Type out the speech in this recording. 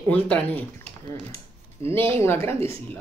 Ultra Ne. Ne una grande sillaba.